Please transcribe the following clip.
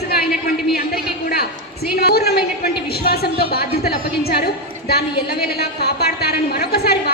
అయినటువంటి మీ అందరికీ కూడా శ్రీనివాసపూర్ణమైనటువంటి విశ్వాసంతో బాధ్యతలు అప్పగించారు. దాన్ని ఎల్లవేళలా కాపాడతారని మరొకసారి.